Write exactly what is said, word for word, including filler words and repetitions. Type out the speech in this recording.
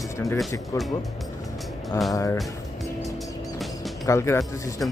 সিস্টেমটাকে চেক করব। আর কালকে রাত্রে সিস্টেম।